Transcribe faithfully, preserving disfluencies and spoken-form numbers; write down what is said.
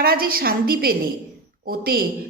যে শান্তি পেলে, ওতে।